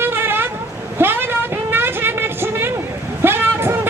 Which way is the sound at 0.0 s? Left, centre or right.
Right.